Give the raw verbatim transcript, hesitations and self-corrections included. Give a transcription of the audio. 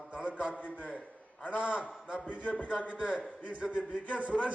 ದಳಕ್ ಹಾಕಿದ್ದೆ ಅಣ್ಣ, ನಾ ಬಿಜೆಪಿಗೆ ಹಾಕಿದ್ದೆ, ಈ ಸತಿ ಡಿ ಕೆ ಸುರೇಶ್.